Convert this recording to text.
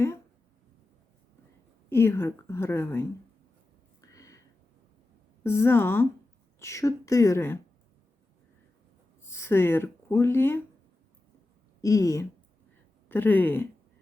Y гривень. За 4 циркулі і 3.